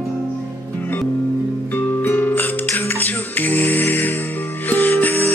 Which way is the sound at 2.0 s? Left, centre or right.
Left.